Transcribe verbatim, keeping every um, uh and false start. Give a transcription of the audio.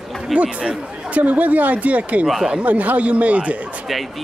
What, tell me where the idea came Right. from and how you made Right. it. The idea.